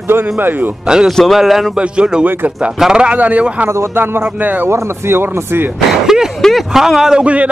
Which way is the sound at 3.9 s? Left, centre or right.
Right.